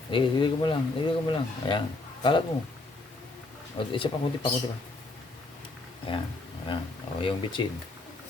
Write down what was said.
Eh, dagdagan mo lang, dagdagan mo lang. Ayan. Kalat mo. O, isa pa, kunti pa, kunti pa. Ayan, ayan. O, yung bitsin.